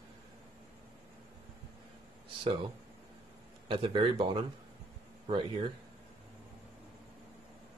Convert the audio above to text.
So, at the very bottom, right here,